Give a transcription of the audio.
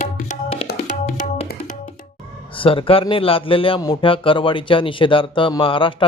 सरकारने लादलेल्या मोठ्या करवाढीच्या निषेधार्थ महाराष्ट्रात.